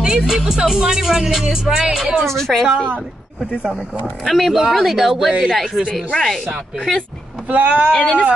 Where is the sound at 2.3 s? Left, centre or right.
Centre.